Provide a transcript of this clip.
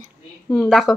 दाखव.